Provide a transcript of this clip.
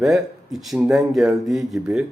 Ve içinden geldiği gibi.